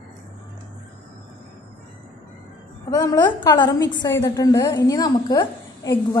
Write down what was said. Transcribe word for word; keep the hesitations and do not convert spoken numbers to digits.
അപ്പോൾ നമ്മൾ colour mix ചെയ്തിട്ടുണ്ട്. ഇനി നമുക്ക് എഗ്.